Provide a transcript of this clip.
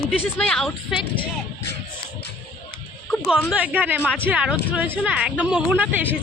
This is my outfit. খুব গন্ধ এখানে, মাছের আড়ত রয়েছে না, একদম মোহনাতে এসেছি।